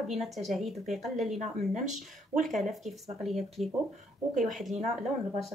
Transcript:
لينا التجاعيد وكيقلل لينا من النمش والكلف كيف سبق ليا قلت لكم، وكيوحد لينا لون البشرة.